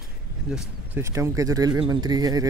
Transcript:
जो सिस्टम के जो रेलवे मंत्री है।